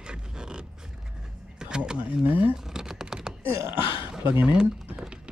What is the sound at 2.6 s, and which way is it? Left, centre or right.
Typing, centre.